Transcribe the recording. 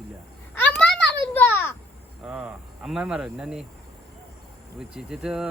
আম্মায় মারইন বা। ও, আম্মায় মারইন না নি? বুঝছি, তে তো।